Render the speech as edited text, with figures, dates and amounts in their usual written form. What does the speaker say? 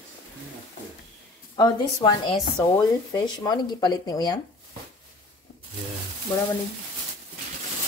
Oh, this one is sole fish. Mao ni gipalit ni Uyang? Yeah. Wala man ni.